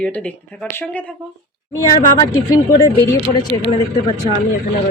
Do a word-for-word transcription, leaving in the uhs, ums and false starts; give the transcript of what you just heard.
ভিডিওটা দেখতে থাকো আর সঙ্গে থাকো। আমি আর বাবা টিফিন করে বেরিয়ে পড়েছি। এখানে দেখতে পাচ্ছ আমি এখানে।